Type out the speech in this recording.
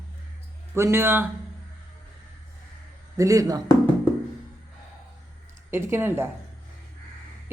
പൊന്നുവാ, ഇതിലിരുന്നോ? ഇരിക്കണുണ്ടോ?